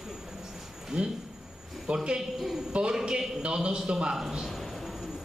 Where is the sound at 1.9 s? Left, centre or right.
Right.